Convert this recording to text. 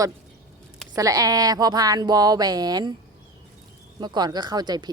สระแอพอพานวอแหวน เมื่อก่อนก็เข้าใจผิด